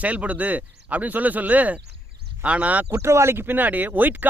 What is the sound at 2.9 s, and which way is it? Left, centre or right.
Speech, right.